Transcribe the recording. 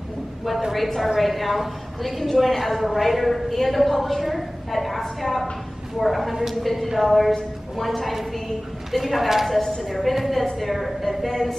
What the rates are right now. So you can join as a writer and a publisher at ASCAP for $150, a one-time fee. Then you have access to their benefits, their events.